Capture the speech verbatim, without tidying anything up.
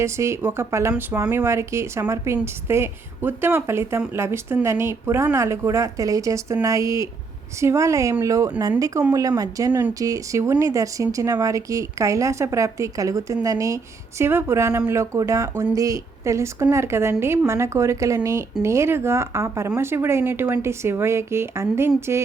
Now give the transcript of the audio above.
చేసి ఒక ఫలం స్వామివారికి సమర్పించితే ఉత్తమ ఫలితం లభిస్తుందని పురాణాలు కూడా తెలియజేస్తున్నాయి. శివాలయంలో నంది కొమ్ముల మధ్య నుంచి శివుణ్ణి దర్శించిన వారికి కైలాస ప్రాప్తి కలుగుతుందని శివ పురాణంలో కూడా ఉంది. తెలుసుకున్నారు కదండి, మన కోరికలని నేరుగా ఆ పరమశివుడైనటువంటి శివయ్యకి అందించే.